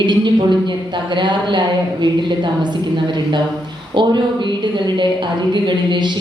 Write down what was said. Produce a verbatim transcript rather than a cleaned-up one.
ഇടിഞ്ഞു പൊളിഞ്ഞ് തകരാറിലായ വീട്ടിൽ താമസിക്കുന്നവരുണ്ടാവും. ഓരോ വീടുകളുടെ അരികുകളിലെ.